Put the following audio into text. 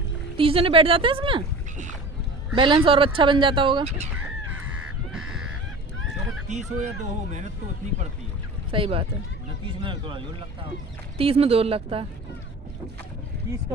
30 जने बैठ जाते हैं इसमें, बैलेंस और अच्छा बन जाता होगा। देखो 30 हो या 2 हो, मेहनत तो उतनी पड़ती है। सही बात है। न 30 में थोड़ा जोर लगता है। 30 में जोर लगता है। 30।